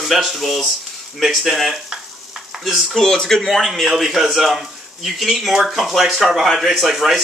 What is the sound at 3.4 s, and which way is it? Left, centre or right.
Speech, centre.